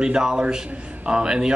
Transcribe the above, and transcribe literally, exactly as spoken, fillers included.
dollars, um, and the